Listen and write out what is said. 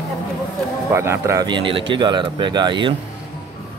Vou pagar uma travinha nele aqui, galera. Pegar ele.